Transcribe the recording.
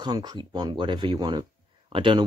concrete one, whatever you want to. I don't know.